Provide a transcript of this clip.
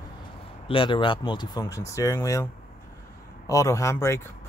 Leather wrap multifunction steering wheel, auto handbrake,